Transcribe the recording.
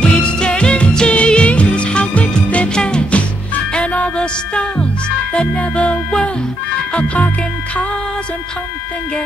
Weeks turn into years, how quick they pass, and all the stars that never were are parking cars and pumping gas.